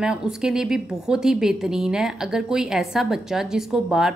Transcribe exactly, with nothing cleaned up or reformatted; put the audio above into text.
है उसके लिए भी बहुत ही बेहतरीन है। अगर कोई ऐसा बच्चा जिसको बार।